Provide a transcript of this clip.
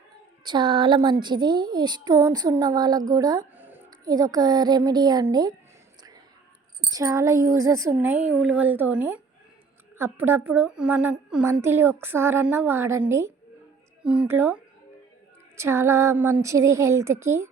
చాలా మంచిది. ఈ స్టోన్స్ ఉన్న వాళ్ళకు కూడా ఇది ఒక రెమెడీ అండి. చాలా యూజెస్ ఉన్నాయి ఉలువలతోని. అప్పుడప్పుడు మన మంత్లీ ఒకసారన్నా వాడండి ఇంట్లో, చాలా మంచిది హెల్త్కి.